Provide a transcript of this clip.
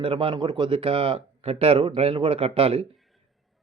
నిర్మాణం కూడా కొద్దిగా కట్టారు, డ్రైన్లు కూడా కట్టాలి.